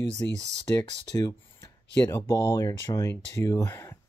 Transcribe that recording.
Use these sticks to hit a ball you're trying to